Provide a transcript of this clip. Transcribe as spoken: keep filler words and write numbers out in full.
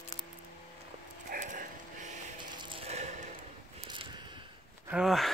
Ja.